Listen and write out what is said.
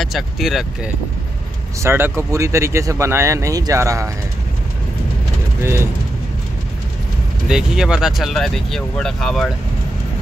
चकती रख के सड़क को पूरी तरीके से बनाया नहीं जा रहा है, क्योंकि देखिए पता चल रहा है। देखिए उबड़ खाबड़।